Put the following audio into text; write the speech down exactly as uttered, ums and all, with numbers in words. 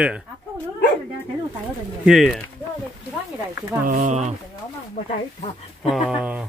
예. 아프고 요런 애를 내가 데리고 다니거든요. 예, 예. 여기 주방이라, 주방. 아. 주방이죠. 요만 뭐 다 있다. 아.